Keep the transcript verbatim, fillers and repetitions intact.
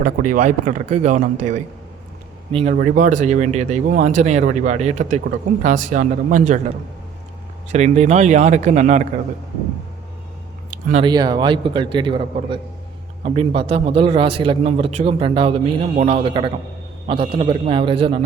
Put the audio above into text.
ஏற்படக்கூடிய வாய்ப்புகள் இருக்குது, கவனம் தேவை. நீங்கள் வழிபாடு செய்ய வேண்டிய தெய்வம் ஆஞ்சநேயர் வழிபாடு ஏற்றத்தை கொடுக்கும். ராசியா நிறம் மஞ்சள் நிறம். சரி, இன்றைய நாள் யாருக்கு நன்னா இருக்கிறது, நிறைய வாய்ப்புகள் தேடி வரப்போகிறது அப்படின்னு பார்த்தா முதல் ராசி லக்னம் விருச்சிகம், ரெண்டாவது மீனம், மூணாவது கடகம். மற்ற அத்தனை பேருக்குமே ஆவரேஜாக நல்லா.